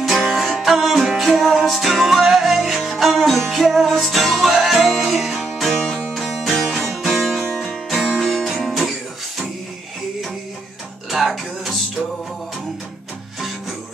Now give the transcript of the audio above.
I'm a castaway, I'm a castaway. And you feel like a storm.